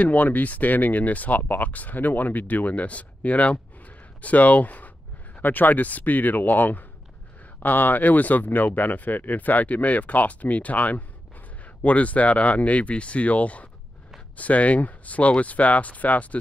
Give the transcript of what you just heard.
Didn't want to be standing in this hotbox. I didn't want to be doing this, you know? So I tried to speed it along. It was of no benefit. In fact, it may have cost me time. What is that Navy SEAL saying? Slow is fast, fast is